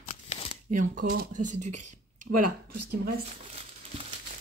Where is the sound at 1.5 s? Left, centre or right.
Right.